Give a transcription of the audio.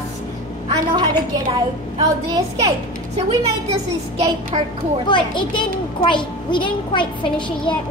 I know how to get out of the escape. So we made this escape parkour. But it didn't quite, we didn't quite finish it yet.